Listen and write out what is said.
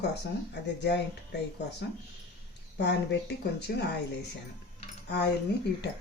కోసం, అదే joint fry కోసం పాన్ పెట్టి కొంచెం ఆయిల్ వేసాను. ఆయిల్ని హీట్.